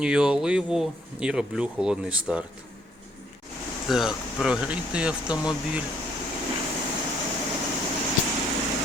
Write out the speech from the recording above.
Оливу і роблю холодний старт. Так, прогрітий автомобіль.